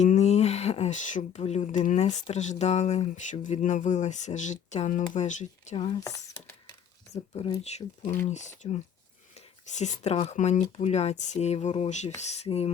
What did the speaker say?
Війни, щоб люди не страждали, щоб відновилося життя, нове життя. Заперечую повністю всі страх, маніпуляції ворожі, всі.